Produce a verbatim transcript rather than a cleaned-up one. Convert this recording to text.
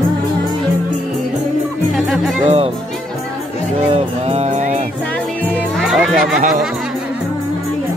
Assalamualaikum. Assalamualaikum. Oh, nggak mau.